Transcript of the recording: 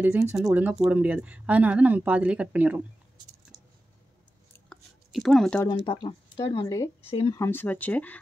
Designs வந்து ஒழுங்காக போட முடியாது. அதனால தான் நம்ம பாதியிலே கட் பண்ணிடுறோம். இப்போது நம்ம தேர்ட் ஒன் பார்க்கலாம். தேர்ட் ஒன்லேயே சேம் ஹம்ஸ் வச்சு.